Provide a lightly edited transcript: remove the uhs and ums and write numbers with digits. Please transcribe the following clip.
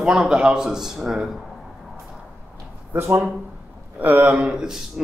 One of the houses, this one, it's